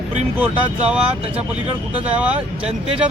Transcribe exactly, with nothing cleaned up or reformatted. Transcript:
Supreme कोर्टात जावा, त्याच्या पलीकडे कुठं जावा, जनतेच्या.